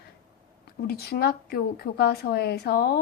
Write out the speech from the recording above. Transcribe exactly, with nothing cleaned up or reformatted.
우리 중학교 교과서에서.